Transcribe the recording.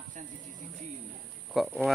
Kok.